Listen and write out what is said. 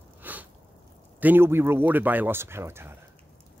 Then you'll be rewarded by Allah subhanahu wa ta'ala.